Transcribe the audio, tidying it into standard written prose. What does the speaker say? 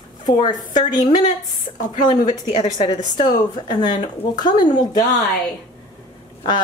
For 30 minutes. I'll probably move it to the other side of the stove, and then we'll come and we'll dye.